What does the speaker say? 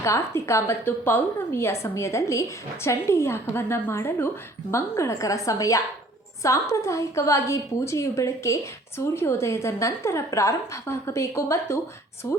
ಕಾರ್ತಿಕ ಮತ್ತು ಪೌರ್ಣಮಿಯ ಸಮಯದಲ್ಲಿ ಚಂಡಿಯಾಗವನ್ನು ಮಾಡಲು ಮಂಗಳಕರ ಸಮಯ. ಸಾಂಪ್ರದಾಯಿಕವಾಗಿ ಪೂಜೆಯು ಬೆಳಗ್ಗೆ ಸೂರ್ಯೋದಯದ ನಂತರ ಪ್ರಾರಂಭವಾಗಬೇಕು ಮತ್ತು.